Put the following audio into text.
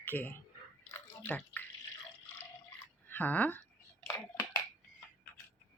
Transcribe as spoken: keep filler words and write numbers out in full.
Okay. Tak. Ha?